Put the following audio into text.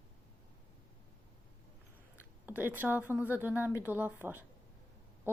Bu da etrafınıza dönen bir dolap var.